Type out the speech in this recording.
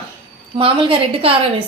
మామూలుగా రెడ్ కారం.